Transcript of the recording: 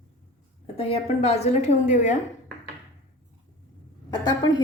आता हे आपण बाजूला ठेवून देऊया. आता आपण